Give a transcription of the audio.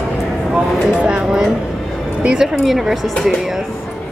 There's that one. These are from Universal Studios.